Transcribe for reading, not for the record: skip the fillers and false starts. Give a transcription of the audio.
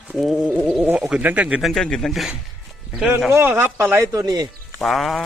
โอ้โอ้โอ้โอ้เอาขึ้นทั้งเทิงขึ้นทั้งเทิงขึ้นทั้งเทิง เครื่องโล่ครับปลาไหลตัวนี้ ปลา